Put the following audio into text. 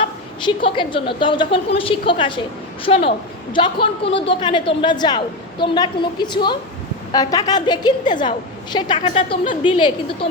শিক্ষকের জন্য। তো যখন কোনো শিক্ষক আসে, শোনো, যখন কোনো দোকানে তোমরা যাও, তোমরা কোনো কিছু টাকা দিয়ে কিনতে যাও, সেই টাকাটা তোমরা দিলে কিন্তু।